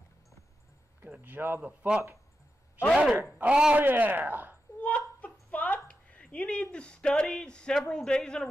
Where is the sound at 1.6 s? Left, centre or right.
Centre.